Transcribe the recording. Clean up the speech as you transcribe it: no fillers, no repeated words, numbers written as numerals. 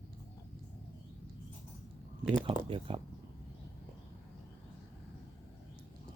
เดี๋ยวครับ เดี๋ยวครับ